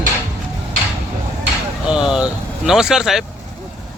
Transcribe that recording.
नमस्कार साहेब.